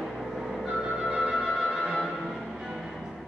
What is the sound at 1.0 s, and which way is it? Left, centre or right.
Music, right.